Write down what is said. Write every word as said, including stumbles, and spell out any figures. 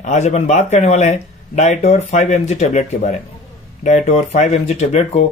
आज अपन बात करने वाले हैं डाइटोर five M G tablet के बारे में। डाइटोर five M G tablet को।